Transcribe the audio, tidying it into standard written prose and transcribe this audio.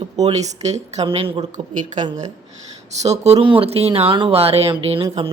போலீஸ்க்கு கம்ப்ளைண்ட் கொடுக்க போயிருக்காங்க. ஸோ குருமூர்த்தி நானும் வாரேன் அப்படின்னு.